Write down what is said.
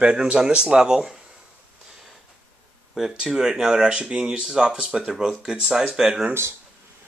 Bedrooms on this level. We have two right now that are actually being used as office, but they're both good sized bedrooms.